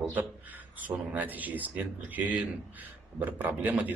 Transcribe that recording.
Қабылдап, соның нәтижесінен үлкен бір проблема.